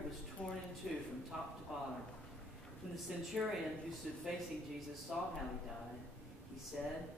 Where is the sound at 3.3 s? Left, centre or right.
Centre.